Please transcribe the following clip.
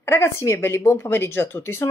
Ragazzi miei belli, buon pomeriggio a tutti. Sono